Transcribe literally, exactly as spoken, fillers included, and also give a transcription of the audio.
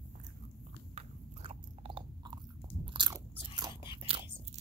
Sorry about that, guys.